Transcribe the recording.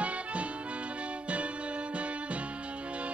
(no speech)